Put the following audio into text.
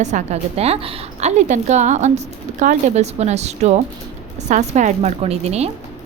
ಸಾಕಾಗುತ್ತೆ. ಅಲ್ಲಿ ತನಕ ಒಂದು 1/4 ಟೇಬಲ್ ಸ್ಪೂನಷ್ಟು ಸಾಸಿವೆ ಆ್ಯಡ್ ಮಾಡ್ಕೊಂಡಿದ್ದೀನಿ.